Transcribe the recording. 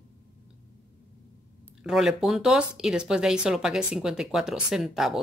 Rolé puntos y después de ahí solo pagué 54 centavos.